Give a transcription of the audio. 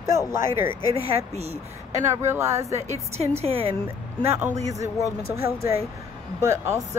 Felt lighter and happy, and I realized that it's 10/10. Not only is it World Mental Health Day, but also